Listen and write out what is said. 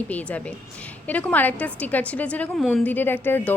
পেয়ে যাবে। এরকম আরেকটা স্টিকার ছিল যেরকম মন্দিরের একটা।